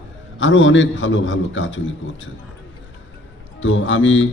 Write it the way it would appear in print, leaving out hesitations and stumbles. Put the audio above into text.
আরও অনেক ভালো ভালো কাজ উনি করছেন। তো আমি